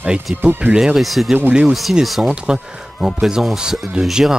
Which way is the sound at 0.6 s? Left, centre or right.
Centre.